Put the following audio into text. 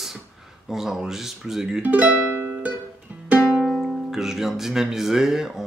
Dans un registre plus aigu que je viens dynamiser.